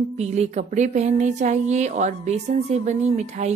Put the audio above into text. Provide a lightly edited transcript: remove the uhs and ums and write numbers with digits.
पीले कपड़े पहनने चाहिए और बेसन से बनी मिठाई।